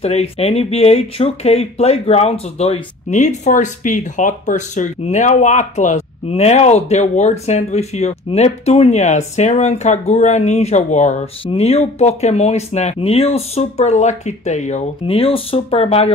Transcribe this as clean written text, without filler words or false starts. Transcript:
3, NBA 2K Playgrounds 2, Need for Speed Hot Pursuit, Neo Atlas, Neo The World Ends With You, Neptunia, Senran Kagura Ninja Wars, New Pokémon Snap, New Super Lucky Tale, New Super Mario.